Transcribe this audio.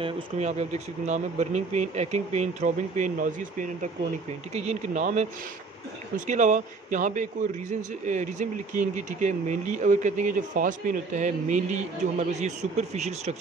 उसको यहाँ पे आप देख सकते हैं नाम है burning pain, aching pain, throbbing pain, nauseous pain and the chronic pain, ठीक है। ये इनके नाम है। उसके अलावा यहाँ पे एक और रीज़न भी लिखी है इनकी, ठीक है। मेनली अगर कहते हैं कि जो फास्ट पेन होता है, मेनली जो हमारे पास ये सुपरफिशियल स्ट्रक्चर।